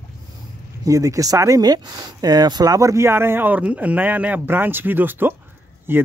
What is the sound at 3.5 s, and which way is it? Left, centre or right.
Speech, centre.